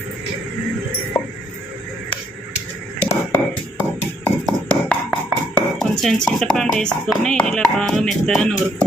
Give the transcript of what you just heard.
కొంచెం చింతపండు వేసుకొని ఇలా బాగా మెత్తగా నూరుకోవాలి.